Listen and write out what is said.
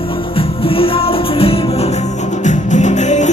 We are the dreamers. We make.